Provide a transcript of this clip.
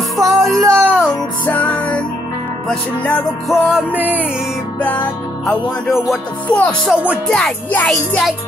For a long time, but you never called me back. I wonder what the fuck's up with that, yeah, yeah.